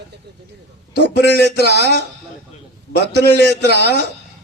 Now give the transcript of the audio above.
ತೊಪ್ಪನಹಳ್ಳಿ ಹತ್ರ, ಬತ್ತನಹಳ್ಳಿ ಹತ್ರ.